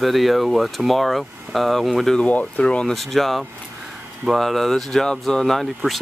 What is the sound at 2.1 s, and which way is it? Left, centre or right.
Speech, left.